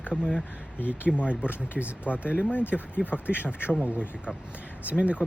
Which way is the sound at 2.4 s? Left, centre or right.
Left.